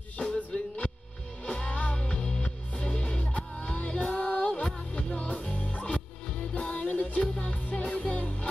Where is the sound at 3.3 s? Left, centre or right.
Left.